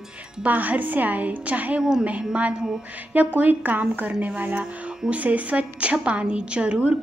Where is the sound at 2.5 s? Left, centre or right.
Centre.